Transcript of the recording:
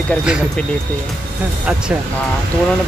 करके घर पे लेते हैं। अच्छा। हाँ, तो उन्होंने।